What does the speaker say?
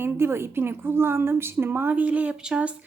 Diva ipini kullandım. Şimdi mavi ile yapacağız.